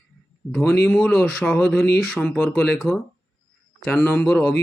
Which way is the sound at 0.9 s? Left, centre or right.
Centre.